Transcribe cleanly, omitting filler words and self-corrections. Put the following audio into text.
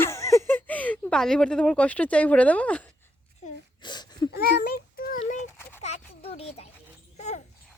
বালি ভরতে তোমার কষ্ট চাই, ভরে দেবো। আমি একটু কাছে দৌড়িয়ে যাই।